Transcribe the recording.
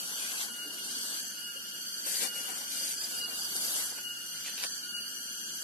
(no speech)